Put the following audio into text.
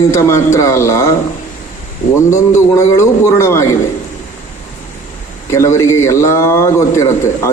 ಅಂತ ಮಾತ್ರ ಅಲ್ಲ, ಒಂದೊಂದು ಗುಣಗಳೂ ಪೂರ್ಣವಾಗಿವೆ. ಕೆಲವರಿಗೆ ಎಲ್ಲ ಗೊತ್ತಿರುತ್ತೆ.